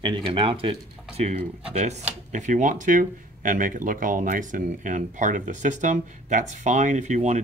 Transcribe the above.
And you can mount it to this if you want to and make it look all nice and part of the system. That's fine if you want to.